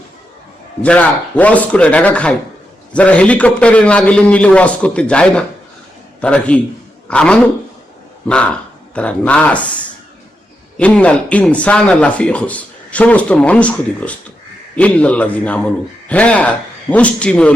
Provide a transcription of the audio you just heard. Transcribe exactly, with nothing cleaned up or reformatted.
যারা ওয়াজ করে টাকা খায়, যারা হেলিকপ্টারে না গেলে নিলে ওয়াজ করতে যায় না, তারা কি আমানু? না, তারা নাস। ইন্নাল ইনসানা লাফি খুসর, সমস্ত মানুষ ক্ষতিগ্রস্ত। ইল্লাল্লাযিনা আমানু, হ্যাঁ, মুষ্টিমেয়।